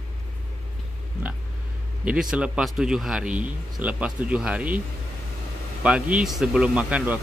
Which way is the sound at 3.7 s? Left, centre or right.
Centre.